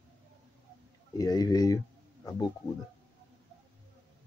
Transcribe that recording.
E aí veio a bocuda.